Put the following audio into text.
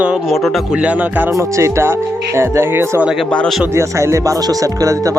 মোটরটা খুলে আনার কারণ হচ্ছে এটা, দেখা গেছে অনেকে 1200 দিয়ে চাইলে 1200 সেট করে দিতে।